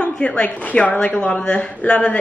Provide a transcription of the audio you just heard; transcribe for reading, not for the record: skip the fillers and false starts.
Don't get like PR like a lot of the